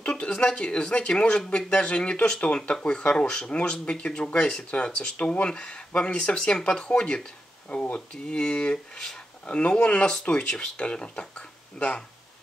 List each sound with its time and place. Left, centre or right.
0.2 s speech: left